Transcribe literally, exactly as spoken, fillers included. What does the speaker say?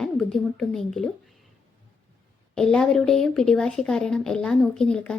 ബുദ്ധിമുട്ടുന്നെങ്കിലും എല്ലാവരുടെയും പിടിവാശി കാരണം എല്ലാം നോക്കി നിൽക്കാൻ.